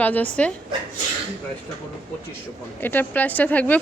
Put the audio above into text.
কাজ আছে। প্রাইসটা পড়বে 2550। এটা প্রাইসটা থাকবে।